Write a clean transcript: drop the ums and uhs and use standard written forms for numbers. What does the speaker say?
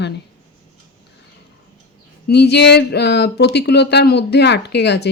নিজের প্রতিকূলতার মধ্যে আটকে গেছে।